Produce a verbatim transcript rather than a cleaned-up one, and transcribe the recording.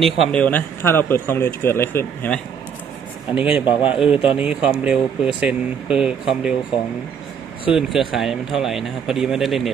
นี่ความเร็วนะ ถ้าเราเปิดความเร็วจะเกิดอะไรขึ้น เห็นไหม อันนี้ก็จะบอกว่าเออตอนนี้ความเร็วเปอร์เซ็นต์เปอร์ความเร็วของคลื่นเครือข่ายมันเท่าไหร่นะครับ พอดีไม่ได้เล่นเน็ต